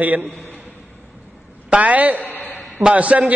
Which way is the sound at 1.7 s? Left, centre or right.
Right.